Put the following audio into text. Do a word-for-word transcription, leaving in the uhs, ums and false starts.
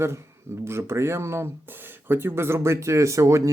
Дуже приємно. Хотів би зробити сьогодні.